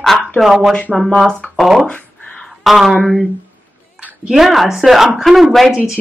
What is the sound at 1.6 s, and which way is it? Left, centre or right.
Speech, centre.